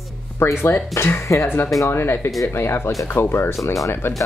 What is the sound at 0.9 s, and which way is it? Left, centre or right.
Speech, left.